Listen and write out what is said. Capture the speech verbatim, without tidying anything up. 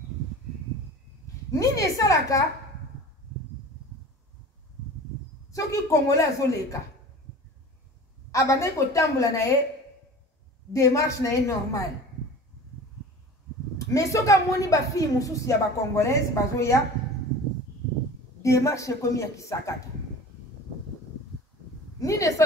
Nini esalaka soki Congolais azoleka, abandaki kotambola na ye, démarche na ye normale, mais soki amoni bafille mosusu ya bacongolaise bazoya, démarche ekomi ya kisakata? Nini?